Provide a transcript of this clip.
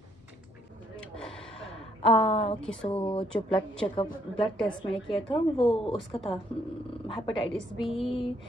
Okay, सो जो blood checkup, blood test मैंने किया था, वो उसका था हेपेटाइटिस बी।